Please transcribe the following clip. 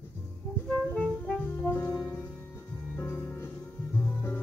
(no speech)